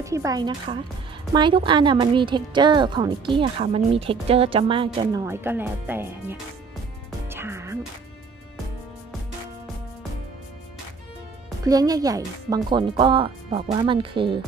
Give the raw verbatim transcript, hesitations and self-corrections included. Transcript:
ที่ใบนะคะ ไม้ทุกอันอะมันมี texture ของนิกกี้อะค่ะ มันมี texture จะมากจะน้อยก็แล้วแต่เนี่ย ช้าง เลี้ยงใหญ่ๆ บางคนก็บอกว่ามันคือ